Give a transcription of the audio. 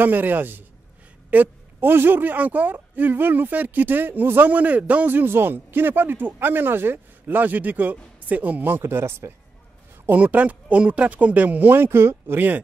Jamais réagi. Et aujourd'hui encore, ils veulent nous faire quitter, nous amener dans une zone qui n'est pas du tout aménagée. Là, je dis que c'est un manque de respect. On nous traite comme des moins que rien.